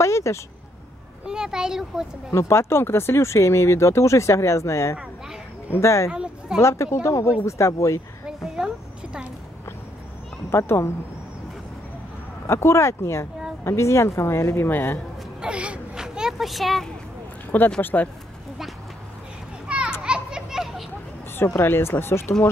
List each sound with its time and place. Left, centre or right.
0.0 s a sound: left
1.2 s a child's voice: centre
2.3 s speech: left
6.0 s a sound: centre
6.6 s speech: left
8.5 s a sound: centre
10.5 s speech: left
12.4 s speech: left
14.7 s a man's voice: left
15.4 s whimper: right; by 16.9 s centre
17.5 s speech: left
19.7 s children playing: centre
21.5 s speech: left